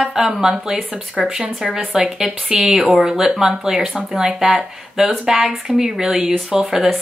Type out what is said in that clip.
A monthly subscription service like Ipsy or Lip Monthly or something like that, those bags can be really useful for this.